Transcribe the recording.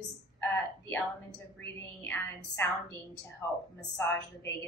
Use the element of breathing and sounding to help massage the vagus.